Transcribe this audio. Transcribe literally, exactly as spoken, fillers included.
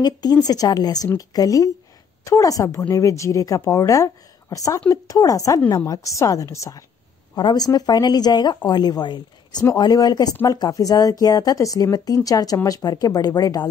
तीन से चार लहसुन की कली, थोड़ा सा भुने हुए जीरे का पाउडर और साथ में थोड़ा सा नमक स्वाद अनुसार। और अब इसमें फाइनली जाएगा ऑलिव ऑयल। इसमें ऑलिव ऑयल का इस्तेमाल काफ़ी ज़्यादा किया जाता है, तो इसलिए मैं तीन चार चम्मच भर के बड़े बड़े डाल।